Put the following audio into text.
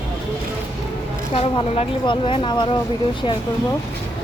কারো ভালো লাগলে বলবেন, আবারও ভিডিও শেয়ার করব।